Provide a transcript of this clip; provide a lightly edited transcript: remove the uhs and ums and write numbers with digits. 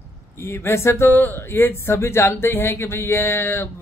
वैसे तो ये सभी जानते ही हैं कि भाई ये